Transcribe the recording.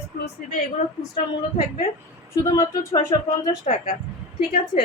এক্সক্লুসিভে। এগুলো খুচরা মূল্য থাকবে শুধুমাত্র 650 টাকা, ঠিক আছে?